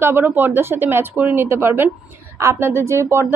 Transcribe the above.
কাভারও পর্দার সাথে ম্যাচ করে নিতে পারবেন। আপনাদের যে পর্দা।